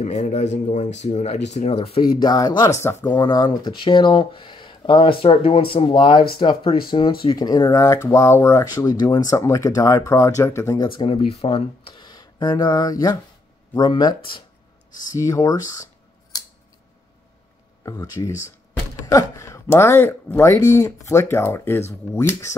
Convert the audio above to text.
Anodizing going soon. I just did another fade dye. A lot of stuff going on with the channel. I start doing some live stuff pretty soon so you can interact while we're actually doing something like a dye project. I think that's going to be fun. And yeah, Remette Seahorse. Oh, geez. My righty flick out is weak.